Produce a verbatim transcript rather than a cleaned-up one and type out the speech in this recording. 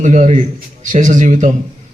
గారి శేష జీవితం.